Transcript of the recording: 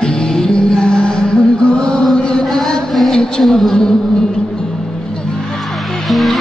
이를 악물고 대답했죠.